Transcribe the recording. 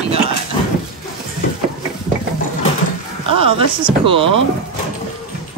We got. Oh, this is cool.